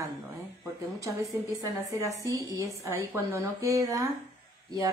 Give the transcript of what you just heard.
Porque muchas veces empiezan a hacer así y es ahí cuando no queda y